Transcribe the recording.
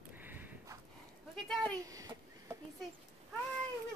Look at Daddy. He said, hi, we